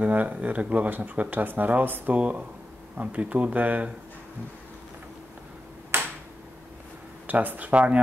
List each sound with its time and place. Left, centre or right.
0.0 s speech: right
2.1 s speech: right
5.9 s a sound: right
7.2 s speech: right